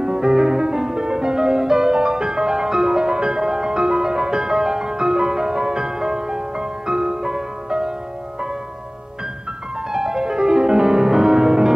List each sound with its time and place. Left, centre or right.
0.0 s music: centre
9.8 s music: right